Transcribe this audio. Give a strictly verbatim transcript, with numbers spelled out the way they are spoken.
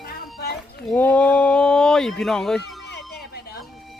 โอ้ย พี่น้องเอ้ย